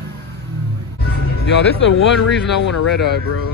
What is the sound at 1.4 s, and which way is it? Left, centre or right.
Speech, left.